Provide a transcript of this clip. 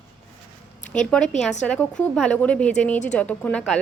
এরপরে পেঁয়াজটা দেখো খুব ভালো করে ভেজে নিয়েছি যতক্ষণ না কালার।